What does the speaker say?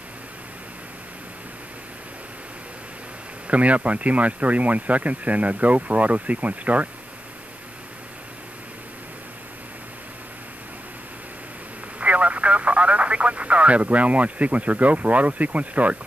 Coming up on T-minus 31 seconds and a go for auto sequence start. GLS go for auto sequence start. Have a ground launch sequencer go for auto sequence start.